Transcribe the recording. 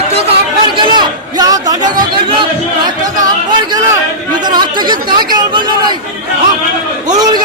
राष्ट्राचा अपमान केला या दांडेगावकरनं, राष्ट्राचा अपमान केला. इथं राष्ट्रगीत काय केलं म्हणलं नाही. हा, पळून.